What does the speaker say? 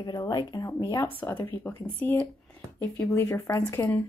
Give it a like and help me out so other people can see it. If you believe your friends can